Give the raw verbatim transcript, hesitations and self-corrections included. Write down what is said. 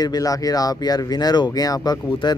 बिलाखिर आप यार विनर हो गए, आपका कबूतर।